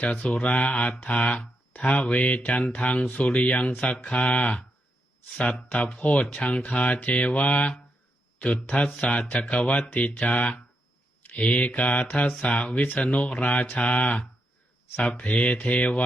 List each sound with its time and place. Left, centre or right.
0.0 s speech: left
5.6 s speech: left
15.2 s speech: left